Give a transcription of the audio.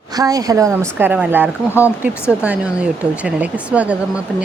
Hi, hello, നമസ്കാരം എല്ലാവർക്കും. Home tips വിത്ത് അനു എന്ന യൂട്യൂബ് ചാനലിലേക്ക് സ്വാഗതം. അപ്പം.